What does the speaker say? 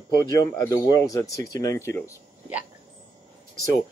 Podium at the Worlds at 69 kilos. Yeah. So